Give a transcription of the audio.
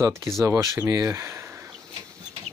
За вашими.